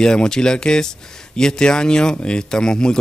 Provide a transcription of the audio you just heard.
De mochila que es, y este año estamos muy